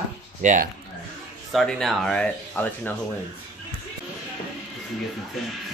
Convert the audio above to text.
Yeah. All right. Starting now, all right? I'll let you know who wins. This gets intense.